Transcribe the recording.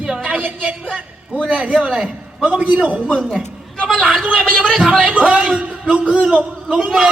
ใจเย็นๆเพื่อน กูเนี่ยเที่ยวอะไร มันก็ไม่ใช่เรื่องของมึงไง ก็มาหลานกูไงมันยังไม่ได้ทำอะไรมึงเลย เฮ้ยมึงลุงคือลุงลุง มึงมา